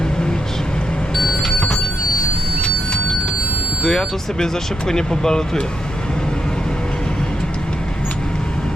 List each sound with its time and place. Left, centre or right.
1.1 s vehicle: centre
2.6 s vehicle: left
3.8 s speech: centre